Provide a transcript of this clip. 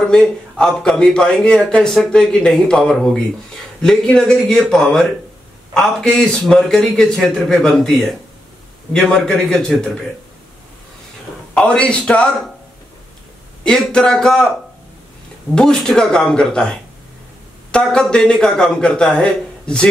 में आप कमी पाएंगे या कह सकते हैं कि नहीं पावर होगी। लेकिन अगर ये पावर आपके इस मरकरी के क्षेत्र पे बनती है, ये मरकरी के क्षेत्र पे, और ये स्टार एक तरह का बूस्ट का काम करता है, ताकत देने का काम करता है।